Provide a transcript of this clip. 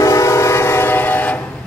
(no speech)